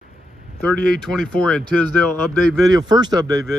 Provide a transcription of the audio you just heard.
3824 and Tisdale update video. First update video.